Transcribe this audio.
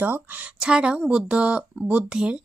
ছাড়াও বুদ্ধের।